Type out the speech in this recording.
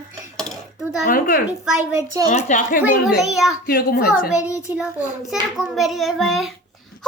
2025-এ যে আমার চা খেয়ে বলবে ভুলভুলাইয়া 4 কিরকম হয়েছে। বেরিয়েছিল, সেরকম বেরিয়ে।